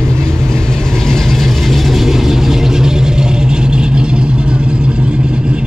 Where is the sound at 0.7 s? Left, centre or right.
Centre.